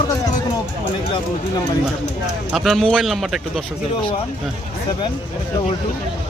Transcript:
আমার কাছে তো ভাই কোনো মানে এগুলা কোনো দুই নাম্বার হিসাব নেই। আপনার মোবাইল নাম্বারটা একটু দর্শকদের 01722।